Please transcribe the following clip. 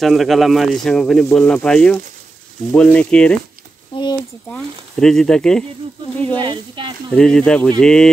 चन्द्रकला माझीसँग पनि बोल्न पाइयो। बोल्ने के अरे? रेजिता। रेजिता के? रेजिता भुजेल।